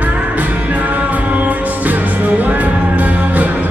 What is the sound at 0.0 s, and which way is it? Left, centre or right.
Music, right.